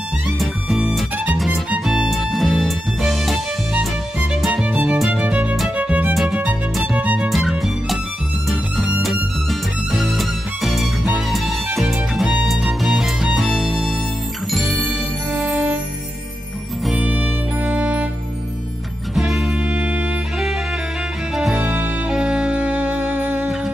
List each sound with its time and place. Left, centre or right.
1.1 s music: right
1.4 s music: centre
4.6 s music: right
7.2 s music: centre
9.0 s music: centre
14.9 s music: right
17.0 s music: right
19.1 s music: centre
19.7 s music: right
21.5 s music: right
22.1 s music: centre
22.8 s music: right